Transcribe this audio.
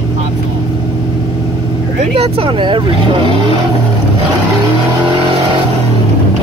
Pops off. I think that's on every truck.